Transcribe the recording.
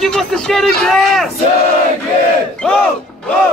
Que vocês querem ver? Sangue! Oh, oh!